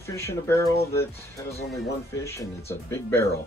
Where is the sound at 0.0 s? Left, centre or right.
Centre.